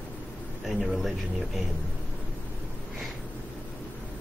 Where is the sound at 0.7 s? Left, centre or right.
Centre.